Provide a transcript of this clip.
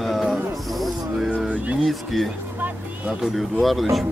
Юницкий Анатолий Эдуардович.